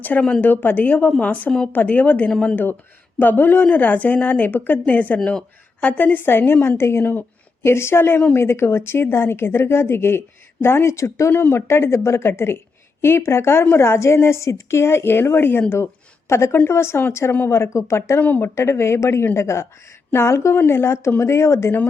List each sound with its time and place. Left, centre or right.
0.0 s a woman's voice: centre; by 18.2 s left
18.2 s speech: left
18.4 s a woman's voice: left